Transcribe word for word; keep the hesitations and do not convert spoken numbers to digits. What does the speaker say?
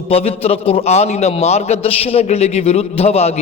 ಪವಿತ್ರ ಕುರ್ಆನಿನ ಮಾರ್ಗದರ್ಶನಗಳಿಗೆ ವಿರುದ್ಧವಾಗಿ.